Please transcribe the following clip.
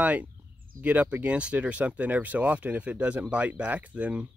Might get up against it or something ever so often. If it doesn't bite back, then